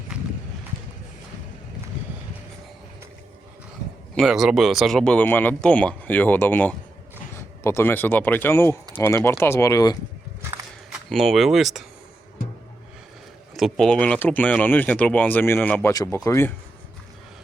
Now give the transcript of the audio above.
Ну, як зробили? Це ж робили в мене вдома його давно. Потім я сюди притягнув, вони борта зварили. Новий лист. Тут половина труб, наверное, нижня труба замінена, бачу бокові.